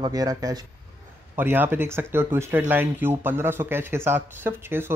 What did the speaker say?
वगैरह कैश। और यहाँ पे देख सकते हो twisted line cube 1500 cash के साथ सिर्फ 600।